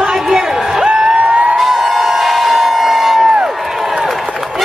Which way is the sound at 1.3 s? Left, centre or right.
Right.